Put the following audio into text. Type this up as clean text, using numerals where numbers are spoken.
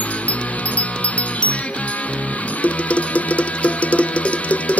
(no speech)